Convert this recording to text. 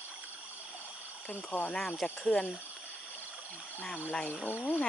เพิ่นขอน้ำจากเขื่อน น้ำไหลโอ้ย